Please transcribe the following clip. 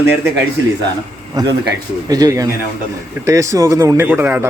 നേരത്തെ കഴിച്ചില്ലേ ഈ സാധനം? ഇതൊന്ന് കഴിച്ചു നോക്കി. കഴിച്ചു നോക്കിയാണ്. എങ്ങനെ ഉണ്ടെന്ന് നോക്കി. ടേസ്റ്റ് നോക്കുന്ന ഉണ്ണിക്കുട്ടനാട്ടോ.